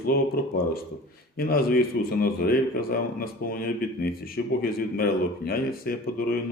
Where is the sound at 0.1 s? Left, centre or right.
Left.